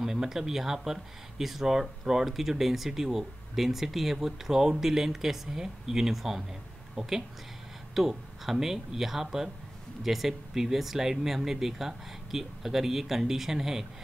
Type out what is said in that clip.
है, मतलब यहाँ पर इस रॉड की जो डेंसिटी है वो throughout the length कैसे है, यूनिफॉर्म है। ओके, तो हमें यहाँ पर जैसे प्रीवियस स्लाइड में हमने देखा कि अगर ये कंडीशन है।